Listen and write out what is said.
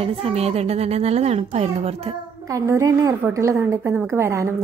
സമയമായതുകൊണ്ട് തന്നെ നല്ല തണുപ്പായിരുന്നു പുറത്ത്. കണ്ണൂർ തന്നെ എയർപോർട്ടുള്ളതുകൊണ്ട് ഇപ്പം നമുക്ക് വരാനും.